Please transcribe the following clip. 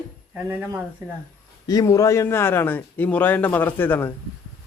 എന്നെ മദ്രസിലാണ്. ഈ മുറായി അണ്ണൻ ആരാണ്? ഈ മുറായിന്റെ മദ്രസ ഏതാണ്?